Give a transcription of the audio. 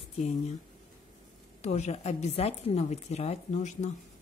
Растения. Тоже обязательно вытирать нужно.